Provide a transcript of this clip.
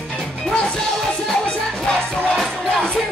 What's up, what's up, what's up? What's up, what's up, what's up?